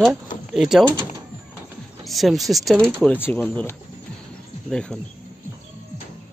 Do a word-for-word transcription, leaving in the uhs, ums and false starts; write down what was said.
এটাও সেম সিস্টেমেই করেছি বন্ধুরা, দেখুন।